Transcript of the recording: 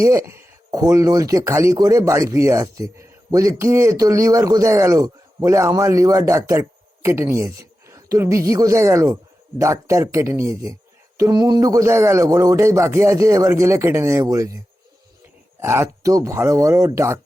খোল নলচে খালি করে বাড়ি ফিরে আসছে। বলছে, কী রে, তোর লিভার কোথায় গেল? বলে, আমার লিভার ডাক্তার কেটে নিয়েছে। তোর বিচি কোথায় গেল? ডাক্তার কেটে নিয়েছে। তোর মুন্ডু কোথায় গেল? বলে, ওটাই বাকি আছে, এবার গেলে কেটে নেবে বলেছে। এত ভালো ভালো ডাক্তার।